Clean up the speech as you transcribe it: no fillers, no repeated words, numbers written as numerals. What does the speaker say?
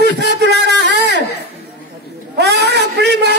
दूसरा दुलारा है और अपनी माँ।